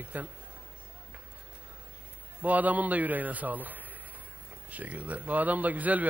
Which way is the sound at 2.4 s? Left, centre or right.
Right.